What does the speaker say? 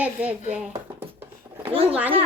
네. 너무 많이.